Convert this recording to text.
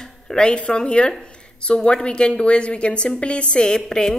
right from here. So what we can do is we can simply say print.